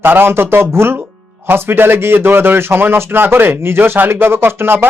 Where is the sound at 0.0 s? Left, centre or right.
Right.